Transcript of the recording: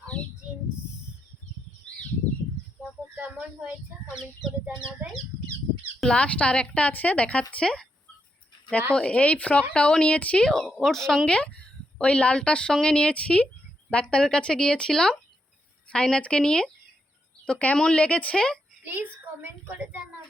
আর jeans. দেখো কেমন হয়েছে, কমেন্ট করে জানাবেন। লাস্ট আর একটা আছে, দেখাচ্ছে। দেখো, এই ফ্রকটাও নিয়েছি ওর সঙ্গে, ওই লালটার সঙ্গে নিয়েছি। ডাক্তারের কাছে গিয়েছিলাম সাইনাজকে নিয়ে। তো কেমন লেগেছে? প্লিজ কমেন্ট করে জানাবেন।